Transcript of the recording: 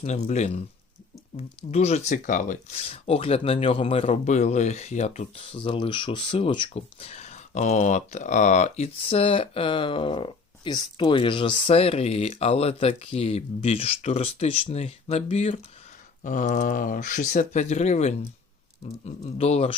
Блін, дуже цікавий. Огляд на нього ми робили, я тут залишу силочку. От, і це із тої же серії, але такий більш туристичний набір. 65 гривень, долар.